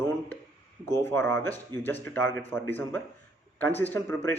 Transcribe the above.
Don't go for August, you just target for December. Consistent preparation.